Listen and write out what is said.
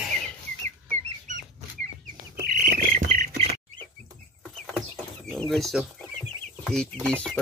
Yung guys, so 8 days pa.